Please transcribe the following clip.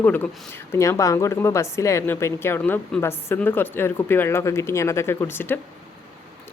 കൊടുക്കും. അപ്പോൾ ഞാൻ ബാങ്ക് കൊടുക്കുമ്പോൾ ബസ്സിലായിരുന്നു. അപ്പോൾ എനിക്ക് അവിടുന്ന് ബസ്സിൽ നിന്ന് കുറച്ച് ഒരു കുപ്പി വെള്ളമൊക്കെ കിട്ടി. ഞാനതൊക്കെ കുടിച്ചിട്ട്.